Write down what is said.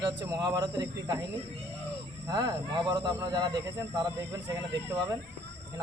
এটা হচ্ছে মহাভারতের একটি কাহিনী। হ্যাঁ, মহাভারত আপনারা যারা দেখেছেন তারা দেখবেন, সেখানে দেখতে পাবেন। এখানে।